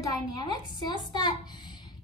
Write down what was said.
Dynamics says that.